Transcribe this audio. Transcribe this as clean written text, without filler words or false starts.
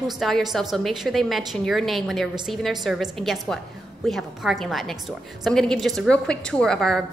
Style Yourself, so make sure they mention your name when they're receiving their service. And guess what? We have a parking lot next door. So I'm going to give you just a real quick tour of our